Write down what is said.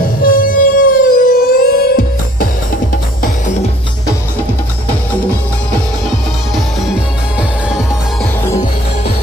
(no speech)